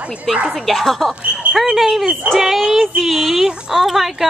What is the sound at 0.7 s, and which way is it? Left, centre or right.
A woman's voice, centre.